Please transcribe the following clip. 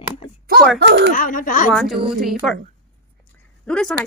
Four. Wow, not bad. One, two, three, four. Ludo is so nice.